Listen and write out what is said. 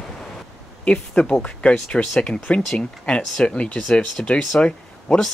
If the book goes through a second printing, and it certainly deserves to do so, what are